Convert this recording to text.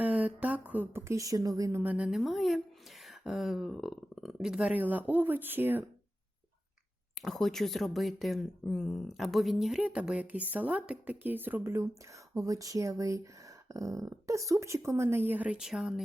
Так, поки що новин у мене немає. Відварила овочі, хочу зробити або вінігрет, або якийсь салатик такий зроблю овочевий. Та супчик у мене є гречаний.